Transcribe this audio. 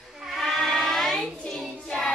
Hi, teacher.